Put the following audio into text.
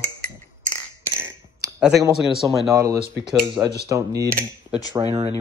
I think I'm also going to sell my Nautilus because I just don't need a trainer anymore.